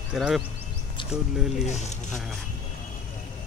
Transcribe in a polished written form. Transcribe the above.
तेरा भी फोटो ले लिए। हाँ।